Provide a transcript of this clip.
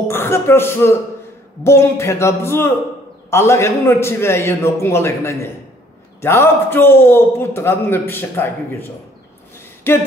Küxü pesü bomb pheda püzü ala ghenguno thive aye no kungu lo ighinani. Ti akuchopu tüghami no pishiqha keu kecho. Ke.